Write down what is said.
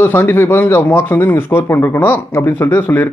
75% of marks வந்து நீங்கள் score பண்ணிருக்கணும் அப்படின்னு சொல்லிட்டு சொல்லியிருக்காங்க.